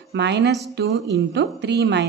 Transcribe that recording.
Minus 2 into 3.